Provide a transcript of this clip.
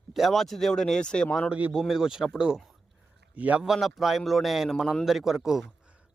దేవాచి దేవుడైన యేసయ్య మానవుడికి ఈ భూమి మీదకి వచ్చినప్పుడు యవ్వన ప్రాయంలోనే ఆయన మనందరి కొరకు